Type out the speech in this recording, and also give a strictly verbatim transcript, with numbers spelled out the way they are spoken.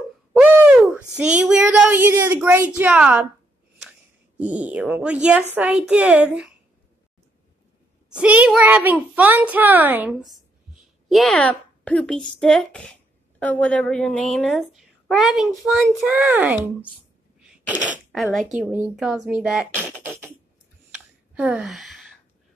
Woo! See, weirdo, you did a great job. Yeah, well, yes, I did. See, we're having fun times. Yeah, Poopy Stick, or whatever your name is. We're having fun times. I like it when he calls me that.